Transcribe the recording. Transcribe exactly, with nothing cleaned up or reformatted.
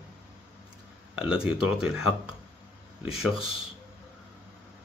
التي تعطي الحق للشخص.